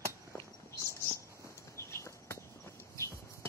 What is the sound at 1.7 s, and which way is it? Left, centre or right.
Walk, left.